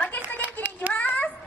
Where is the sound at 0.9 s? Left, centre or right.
Left.